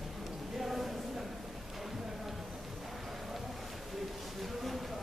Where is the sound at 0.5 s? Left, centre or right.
Centre.